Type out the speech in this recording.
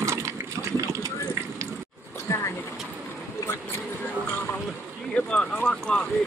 Siihen vaan, alas vaan.